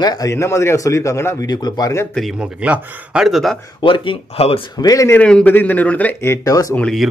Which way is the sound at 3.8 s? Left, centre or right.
Left.